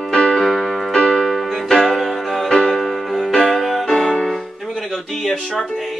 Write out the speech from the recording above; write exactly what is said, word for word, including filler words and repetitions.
Okay, da, da, da, da, da, da, da. Then we're gonna go D, F sharp, A.